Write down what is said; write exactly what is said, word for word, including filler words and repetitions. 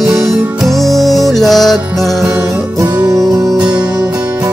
Tulad na.